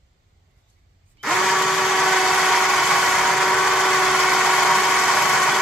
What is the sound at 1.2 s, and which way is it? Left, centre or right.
Drill, centre.